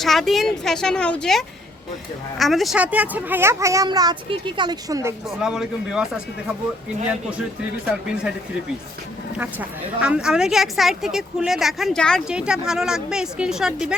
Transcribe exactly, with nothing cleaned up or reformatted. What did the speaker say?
স্বাধীন ফ্যাশন হাউজে আমাদের সাথে আছে ভাইয়া। ভাইয়া, আমরা আজকে কি কালেকশন দেখব? আসসালামু আলাইকুম ভিউয়ার্স, আজকে দেখাবো ইন্ডিয়ান পশুর থ্রি পিস আর প্রিন্ট সাইডের থ্রি পিস। আচ্ছা, আম- আমাদেরকে এক সাইড থেকে খুলে দেখান, যার যেটা ভালো লাগবে স্ক্রিনশট দিবেন।